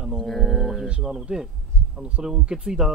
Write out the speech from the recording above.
品種なので、それを受け継いだ。